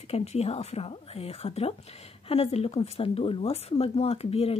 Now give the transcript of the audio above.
كان فيها أفرع خضراء. هنزل لكم في صندوق الوصف مجموعة كبيرة.